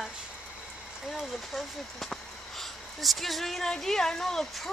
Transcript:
I know the perfect. This gives me an idea. I know the